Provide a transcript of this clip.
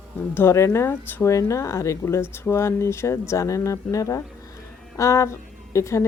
ধরে না, ছোঁয় না, আর এগুলো ছোঁয়া নিষেধ জানেন আপনারা। আর এখানে।